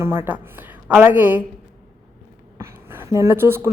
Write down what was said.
అనమాట. అలాగే నిన్న చూసుకుంటే.